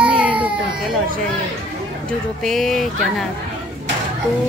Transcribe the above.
Mẹ lục cùng cái lò dê dù dù bé cho nà tu.